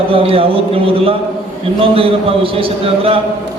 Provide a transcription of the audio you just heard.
ಆಗಲಿ ಯಾವೂ ಕೇಳುವುದಿಲ್ಲ. ಇನ್ನೊಂದು ಏನಪ್ಪ ವಿಶೇಷತೆ ಅಂದ್ರೆ.